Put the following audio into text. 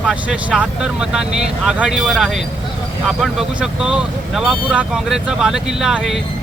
576 मतांनी आघाडीवर आहेत. आपण बघू शकतो, नवापूर हा काँग्रेसचा बालेकिल्ला आहे.